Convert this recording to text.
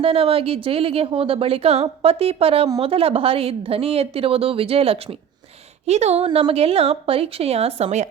ಬಂಧನವಾಗಿ ಜೈಲಿಗೆ ಹೋದ ಬಳಿಕ ಪತಿ ಪರ ಮೊದಲ ಬಾರಿ ಧ್ವನಿ ಎತ್ತಿರುವುದು ವಿಜಯಲಕ್ಷ್ಮಿ. ಇದು ನಮಗೆಲ್ಲ ಪರೀಕ್ಷೆಯ ಸಮಯ.